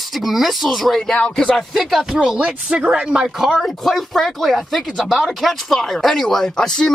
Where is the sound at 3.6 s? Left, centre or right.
Centre.